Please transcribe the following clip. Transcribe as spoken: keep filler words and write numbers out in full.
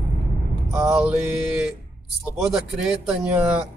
Ali sloboda kretanja.